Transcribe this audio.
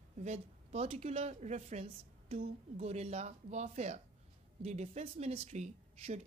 With particular reference to guerrilla warfare, the Defense Ministry should